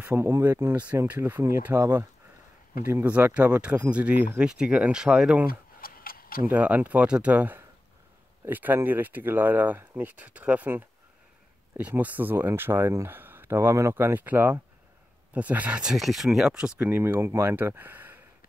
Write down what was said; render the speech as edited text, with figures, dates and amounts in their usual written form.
Vom Umweltministerium telefoniert habe und ihm gesagt habe, treffen Sie die richtige Entscheidung. Und er antwortete, ich kann die richtige leider nicht treffen. Ich musste so entscheiden. Da war mir noch gar nicht klar, dass er tatsächlich schon die Abschussgenehmigung meinte.